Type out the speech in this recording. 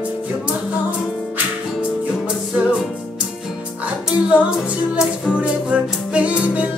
You're my heart, you're my soul. I belong to last forever, baby.